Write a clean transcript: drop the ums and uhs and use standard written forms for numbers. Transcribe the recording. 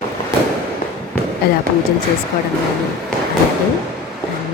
అలా పూజలు చేసుకోవడం కానీ అలాగే.